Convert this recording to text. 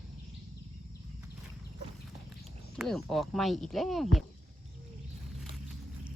เริ่มออกใหม่อีกแล้วเห็ด